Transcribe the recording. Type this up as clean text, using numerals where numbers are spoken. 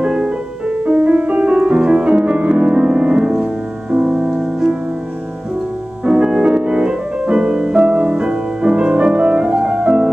(no speech)